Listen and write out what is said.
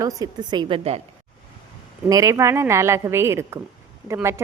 ஆலோசித்து செய்வதால் நிறைவான நாளாகவே இருக்கும். இது மற்ற.